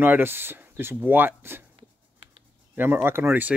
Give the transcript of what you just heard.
Notice this white, I can already see